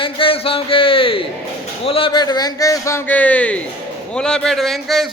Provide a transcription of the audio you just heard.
వెంకయ్య స్వామికి, మూలాపేట వెంకయ్య స్వామికి, మూలాపేట వెంకయ్య.